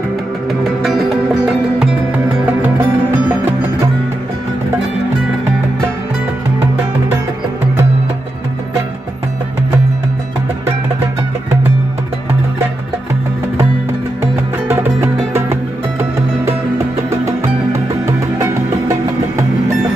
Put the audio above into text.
(no speech)